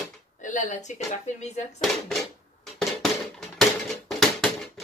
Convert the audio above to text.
لا لا، انت كتعرفي الميزان أكثر مني.